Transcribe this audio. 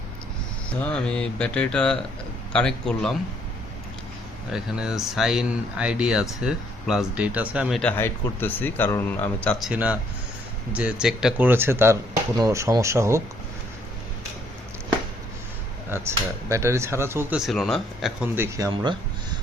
আমি ব্যাটারিটা কানেক্ট করলাম, আর এখানে সাইন আইডি আছে প্লাস ডেট আছে। আমি এটা হাইড করতেছি, কারণ আমি চাচ্ছি না যে চেকটা করেছে তার কোনো সমস্যা হোক। আচ্ছা, ব্যাটারি ছাড়া চলতেছিল না, এখন দেখি আমরা।